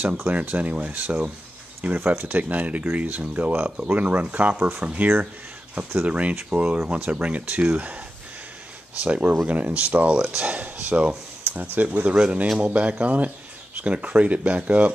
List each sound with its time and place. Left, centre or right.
0.3 s speech: right
9.0 s speech: right